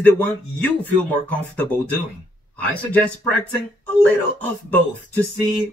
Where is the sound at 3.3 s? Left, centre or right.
Centre.